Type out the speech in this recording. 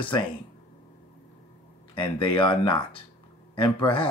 Same. And they are not. And perhaps